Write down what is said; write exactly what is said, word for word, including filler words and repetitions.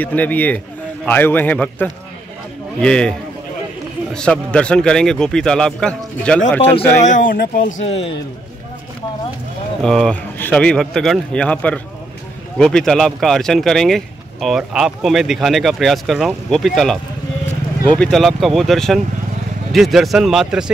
जितने भी ये आए हुए हैं भक्त, ये सब दर्शन करेंगे गोपी तालाब का, जल अर्चन करेंगे। नेपाल से। आ, सभी भक्तगण यहाँ पर गोपी तालाब का अर्चन करेंगे और आपको मैं दिखाने का प्रयास कर रहा हूँ गोपी तालाब। गोपी तालाब का वो दर्शन जिस दर्शन मात्र से।